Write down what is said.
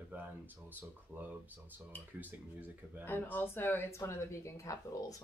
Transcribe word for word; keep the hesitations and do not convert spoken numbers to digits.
Events, also clubs, also acoustic music events. And also it's one of the vegan capitals.